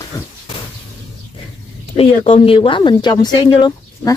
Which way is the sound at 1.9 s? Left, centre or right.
Left.